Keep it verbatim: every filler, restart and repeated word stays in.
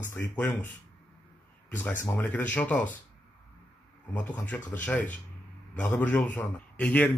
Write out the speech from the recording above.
Тыйып коюңуз. Биз кайсы мамлекетте жашап атабыз? Урматтуу Камчыбек Кыдыршаевич, дагы бир жолу суранам. Эгер.